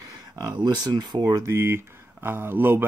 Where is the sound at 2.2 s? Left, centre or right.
Right.